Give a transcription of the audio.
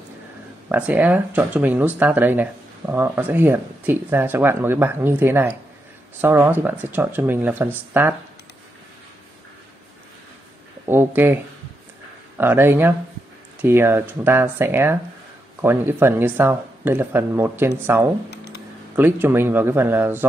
Bạn sẽ chọn cho mình nút Start ở đây này. Đó, nó sẽ hiển thị ra cho bạn một cái bảng như thế này. Sau đó thì bạn sẽ chọn cho mình là phần Start. Ok. Ở đây nhá, thì chúng ta sẽ có những cái phần như sau. Đây là phần 1 trên 6. Click cho mình vào cái phần là.